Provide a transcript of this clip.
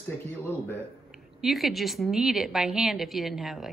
Sticky a little bit. You could just knead it by hand if you didn't have